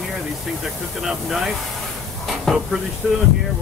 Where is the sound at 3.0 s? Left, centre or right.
Centre.